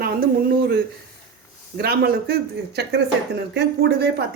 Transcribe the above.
நான் வந்து 300 கிராம் அளவுக்கு சர்க்கரை சேர்த்துன்னு இருக்கேன். கூடவே.